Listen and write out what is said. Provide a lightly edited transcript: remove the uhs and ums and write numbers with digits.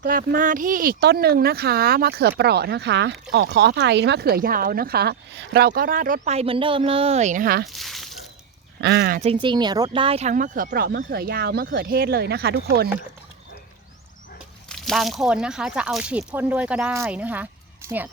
กลับมาที่อีกต้นหนึ่งนะคะมะเขือเปราะนะคะออกขออภัยมะเขือยาวนะคะ เราก็ราดรดไปเหมือนเดิมเลยนะคะ จริงๆเนี่ยรดได้ทั้งมะเขือเปราะมะเขือยาวมะเขือเทศเลยนะคะ ทุกคน บางคนนะคะจะเอาฉีดพ่นด้วยก็ได้นะคะ เนี่ย